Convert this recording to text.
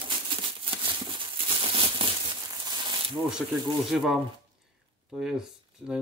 Nóż, jakiego używam, to jest